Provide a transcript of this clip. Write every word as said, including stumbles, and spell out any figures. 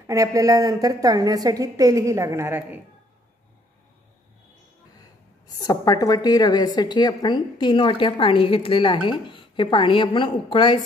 आणि आपल्याला नंतर तळण्यासाठी तेलही लागणार आहे. सपाट वाटी रव्यासाठी आपण तीन वाट्या पाणी घेतलेलं आहे. हे पाणी आपण उकळायचं.